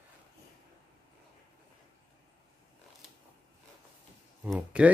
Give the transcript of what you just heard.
Okay.